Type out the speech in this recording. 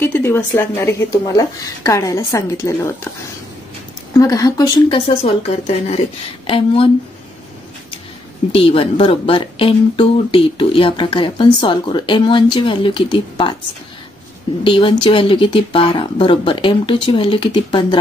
किती दिवस लागणार आहे हे तुम्हाला काढायला सांगितलेलं होतं. मग हा क्वेश्चन कसा सॉल्व्ह करता येणार आहे? M1 D1 बरोबर M2 D2 या प्रकारे आपण सॉल्व्ह करू. M1 ची व्हॅल्यू किती? 5. D1 ची व्हॅल्यू किती? 12 बरोबर M2 ची व्हॅल्यू किती? 15.